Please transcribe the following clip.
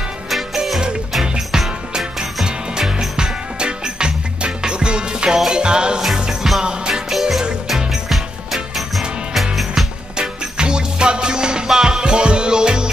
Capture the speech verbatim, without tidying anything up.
Good for asthma. Good for tuberculosis.